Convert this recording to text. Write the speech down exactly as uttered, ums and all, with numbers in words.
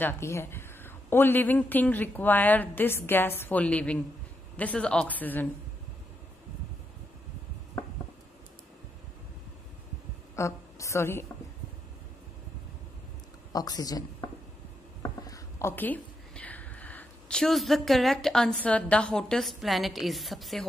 जाती है। All living thing require this gas for living. This is oxygen. Uh, sorry, oxygen. Okay. Choose the correct answer. The hottest planet is, सबसे।